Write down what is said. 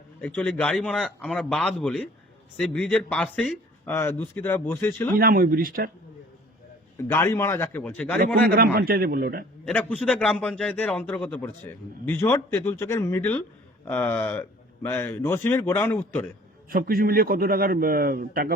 Actually গাড়ি মারা আমরা বাঁধ বলি, সেই ব্রিজের পাশেই দুষ্কৃতীরা বসেছিল। কি নাম ওই ব্রিজটার? গাড়ি মারা যাকে বলছে, গাড়ি মারা। কোন গ্রাম পঞ্চায়েতে বললো ওটা? এটা কুসুদা গ্রাম পঞ্চায়েতের অন্তর্গত পড়ছে, বিঝট তেঁতুলচকের মিডল, নসিমের গোডাউনের উত্তরে। সবকিছু মিলিয়ে কত টাকার টাকা?